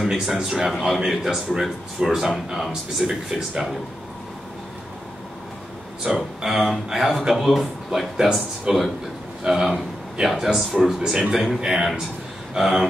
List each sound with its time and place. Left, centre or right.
0.0 s a man's voice: centre
6.0 s a man's voice: centre